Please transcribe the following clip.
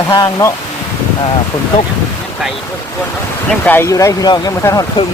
ทางเนาะ ฝนตก ยังไกลพอสมควรเนาะ ยังไกลอยู่ได้พี่น้อง ยังบ่ทันฮอดครึ่ง